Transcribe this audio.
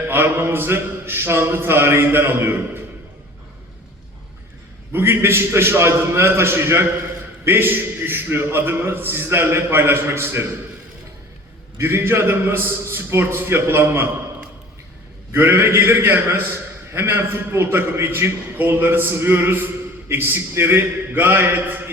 Armamızın şanlı tarihinden alıyorum. Bugün Beşiktaş'ı aydınlığa taşıyacak 5 güçlü adımı sizlerle paylaşmak isterim. Birinci adımımız sportif yapılanma. Göreve gelir gelmez hemen futbol takımı için kolları sıvıyoruz. Eksikleri gayet